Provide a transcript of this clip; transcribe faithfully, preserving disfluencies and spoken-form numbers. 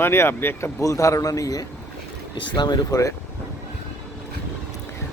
মানে আপনি একটা ভুল ধারণা নিয়ে ইসলামের উপরে।